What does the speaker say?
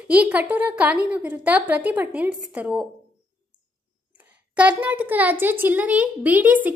ಈ ಕಠೋರ ಕಾನೂನಿನ ವಿರುದ್ಧ ಪ್ರತಿಭಟನೆ ನಡೆಸಿದರು. ಕರ್ನಾಟಕ ರಾಜ್ಯ ಚಿಲ್ಲರೆ ಬೀಡಿ.